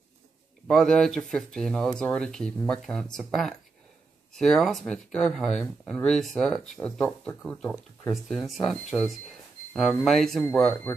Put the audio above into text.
By the age of 15, I was already keeping my cancer back. So he asked me to go home and research a doctor called Dr. Christine Sanchez. Her amazing work with